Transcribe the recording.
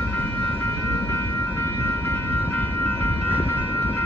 (no speech)